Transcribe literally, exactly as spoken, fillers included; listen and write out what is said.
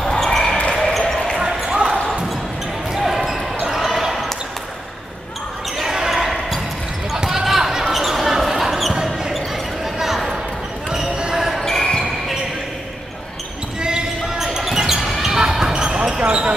オッケーオッケー。